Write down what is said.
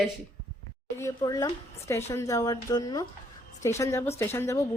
আসি। বেরিয়ে পড়লাম স্টেশন যাওয়ার জন্য। স্টেশন যাব, স্টেশন যাব।